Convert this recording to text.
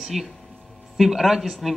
Всіх з цим радісним.